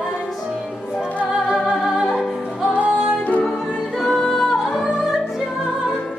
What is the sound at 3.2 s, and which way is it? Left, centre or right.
Music, left.